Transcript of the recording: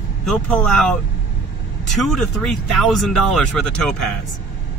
He'll pull out $2,000 to $3,000 worth of Topaz.